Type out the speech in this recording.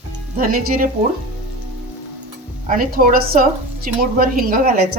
धने जिरे पूड आणि थोडंसं चिमूटभर हिंग घालायचं.